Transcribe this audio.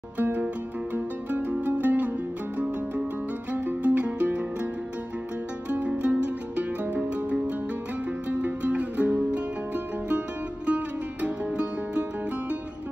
(no speech)